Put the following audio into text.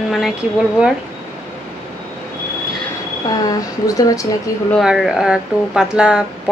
মানে কি বলবো আর বুঝতে পারছি না কি হলো। আর একটু পাতলা।